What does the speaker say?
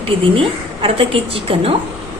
ಇಟ್ಟಿದ್ದೀನಿ ಅರ್ಧ KG chicken.